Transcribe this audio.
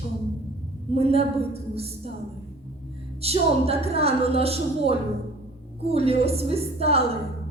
Ми на битву встали. Чом так рано нашу волю кулі освистали?